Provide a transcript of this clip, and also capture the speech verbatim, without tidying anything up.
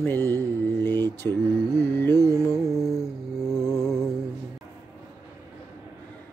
മെല്ലെ ചൊല്ലുമോ?